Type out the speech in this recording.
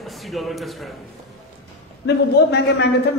$80 का स्ट्रैप। नहीं, वो बहुत महंगे महंगे थे।